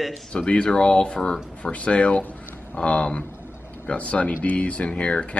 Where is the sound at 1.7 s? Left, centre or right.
Left.